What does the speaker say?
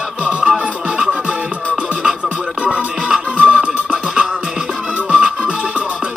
Blow your legs up with a grenade. Now you flapping like a mermaid. With your car.